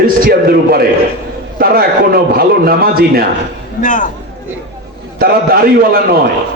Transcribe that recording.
খ্রিস্টিয়ানদের উপরে। তারা কোনো ভালো নামাজি না, তারা দাড়িওয়ালা নয়।